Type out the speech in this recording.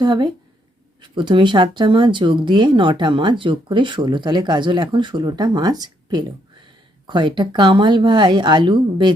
হবে। প্রথমে 7টা মাছ যোগ দিয়ে 9টা মাছ যোগ করে 16, তাহলে কাজল এখন 16টা মাছ পেল। খয়টা কামাল ভাই আলু।